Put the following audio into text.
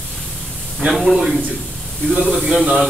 M1 ஒரு initial. இது வந்து பார்த்தீங்கன்னா 4.